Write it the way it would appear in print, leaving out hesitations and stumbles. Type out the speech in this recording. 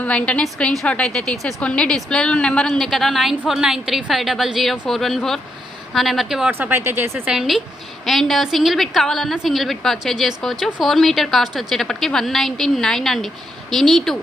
వెంటనే screen shot అయితే తీసేసుకోండి. డిస్ప్లేలో నెంబర్ ఉంది కదా, 9493500414, ఆ నెంబర్కి వాట్సాప్ అయితే చేసేసేయండి. And single bit కావాలన్నా single bit purchase చేసుకోవచ్చు. 4 మీటర్ కాస్ట్ వచ్చేటప్పటికి 199 అండి. Any two.